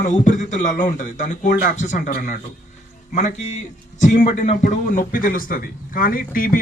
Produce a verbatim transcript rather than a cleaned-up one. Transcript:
మన ఊపిరితిత్తులలో ఉంటుంది, దాన్ని కోల్డ్ యాబ్సెస్ అంటారు అన్నట్టు. మనకి చీమ్ పట్టినప్పుడు నొప్పి తెలుస్తుంది, కానీ టీబీ.